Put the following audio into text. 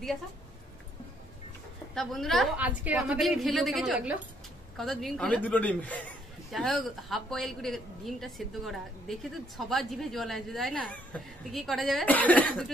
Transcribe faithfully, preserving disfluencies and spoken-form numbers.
তা বন্ধুরা, আজকে আমাদের খেলো দেখেছো লাগলো? কত ডিম আমি দুটো ডিম। যাই হোক, হাফ বয়েল করে ডিমটা সেদ্ধ করা দেখে তো সবার জিভে জল আসবে, তাই না? তো কি করা যাবে, দুটো।